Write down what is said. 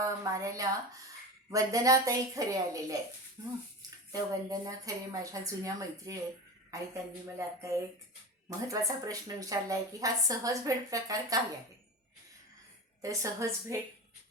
मारायला वंदनाताई खरे आलेल्या आहेत. तर वंदना खरे माझ्या जुन्या मैत्रिणी आहेत आणि त्यांनी मला आता एक महत्त्वाचा प्रश्न विचारला आहे की हा सहज भेट प्रकार काय आहे? तर सहज भेट.